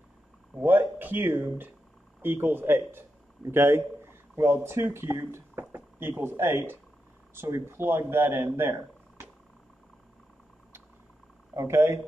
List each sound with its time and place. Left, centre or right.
0.6 s speech: right
11.5 s speech: right